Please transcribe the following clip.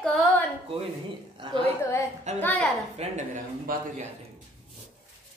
कौन? कोई नहीं। कोई तो है। कहाँ जा रहा? फ्रेंड है मेरा, हम बात करके आते हैं।